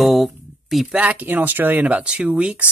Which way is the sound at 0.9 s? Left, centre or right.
Right.